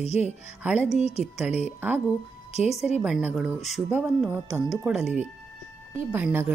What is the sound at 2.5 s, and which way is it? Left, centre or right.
Speech, left.